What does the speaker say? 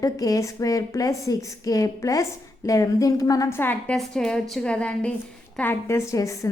K square plus 6k plus 11. దీనికి మనం factors చేయొచ్చు కదండి. ఫ్యాక్టర్స్ చేస్తున్నాం.